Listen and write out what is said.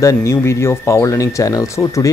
The new video of Power Learning channel. So today